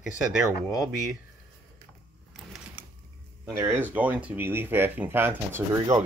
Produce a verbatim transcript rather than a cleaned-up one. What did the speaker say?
Like I said, there will be, and there is going to be leaf vacuum content. So here we go.